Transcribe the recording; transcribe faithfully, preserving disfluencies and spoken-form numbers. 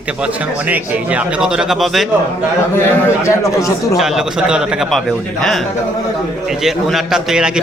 দেখতে পাচ্ছেন অনেকে যে আপনি কত টাকা পাবেন? চার লক্ষ সত্তর। চার লক্ষ সত্তর হাজার টাকা পাবে উনি। হ্যাঁ, এই যে ওনারটা তো এর আগে।